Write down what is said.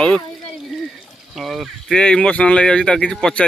ହଉ ହଉ, ଟିକେ ଇମୋସନାଲ ହେଇଯାଉଛି, ତାକୁ କିଛି ପଚାରି।